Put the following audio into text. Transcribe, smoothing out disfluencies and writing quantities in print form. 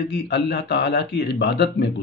अल्लाह ताला की इबादत में।